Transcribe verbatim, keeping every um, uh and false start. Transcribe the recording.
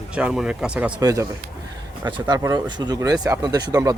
চার মনের কাছাকাছি হয়ে যাবে। আচ্ছা, তারপরেও সুযোগ রয়েছে আপনাদের, শুধু আমরা।